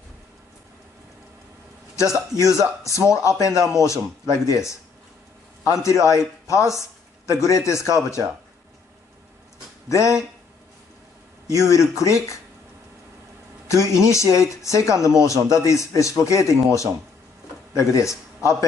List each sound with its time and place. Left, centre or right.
2.0 s speech: left
9.8 s speech: left
11.4 s speech: left
13.7 s speech: left